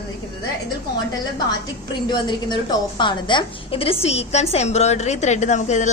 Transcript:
വന്നിരിക്കുന്നത്. ഇതിൽ കോട്ടണിൽ ബാറ്റിക് പ്രിന്റ് വന്നിരിക്കുന്ന ഒരു ടോപ്പാണിത്. ഇതിൽ sequence embroidery thread നമുക്ക് ഇതിൽ.